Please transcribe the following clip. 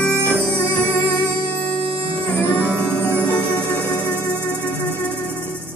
(no speech)